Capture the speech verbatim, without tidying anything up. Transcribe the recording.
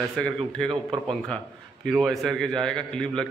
ऐसे करके उठेगा ऊपर पंखा, फिर वो ऐसे करके जाएगा, क्लिप लग।